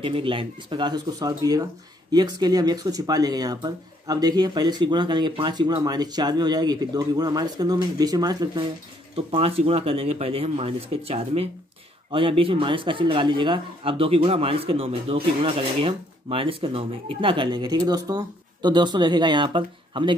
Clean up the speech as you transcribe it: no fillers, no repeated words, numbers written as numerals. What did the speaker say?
एक लाइन इस प्रकार से इसको सॉल्व कीजिएगा। एक्स के लिए हम एक्स को छिपा लेंगे यहाँ पर। अब देखिए पहले इसकी गुणा करेंगे, 5 की गुणा -4 में हो जाएगी, फिर 2 की गुणा -9 में, बीच में माइनस लगता है तो 5 की गुणा कर लेंगे पहले हम -4 में, और यहाँ बीच में माइनस का चिन्ह लगा लीजिएगा। अब 2 की गुणा -9 में, 2 की गुणा करेंगे हम -9 में, इतना कर लेंगे। ठीक है दोस्तों, तो दोस्तों देखिएगा यहाँ पर हमने।